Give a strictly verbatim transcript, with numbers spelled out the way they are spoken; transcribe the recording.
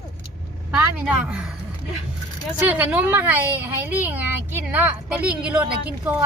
ป้าพี่น้อง ซื้อขนมมาให้ให้ลิงอ่ะกินเนาะแต่ลิงอยู่รถน่ะกินก่อน.